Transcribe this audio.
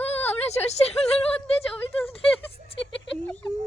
আমরা সর্ষে ফুলের মধ্যে ছবি তুলতে এসেছি।